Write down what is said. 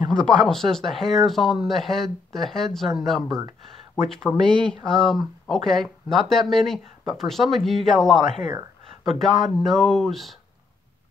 The Bible says the hairs on the head, the heads are numbered, which for me, okay, not that many, but for some of you, you got a lot of hair. But God knows.